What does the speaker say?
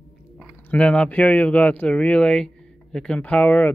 And then up here you've got the relay. It can power a